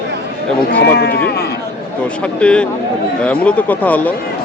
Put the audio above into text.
এবং খামার উপযোগী। তো ষাটটি মূলত কথা হলো।